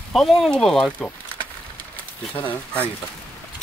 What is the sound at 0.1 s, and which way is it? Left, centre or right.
Speech, centre.